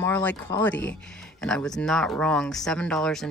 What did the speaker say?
Marlite quality. And I was not wrong. $7.